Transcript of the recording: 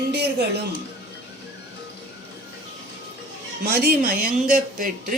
பெண்டிர்களும் மதிமயங்கப் பெற்று.